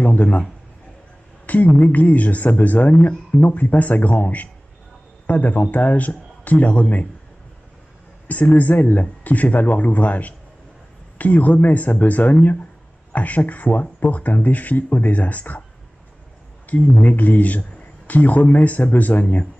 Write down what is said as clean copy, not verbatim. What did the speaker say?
Lendemain. Qui néglige sa besogne n'emplit pas sa grange, pas davantage qui la remet. C'est le zèle qui fait valoir l'ouvrage. Qui remet sa besogne, à chaque fois porte un défi au désastre. Qui néglige, qui remet sa besogne.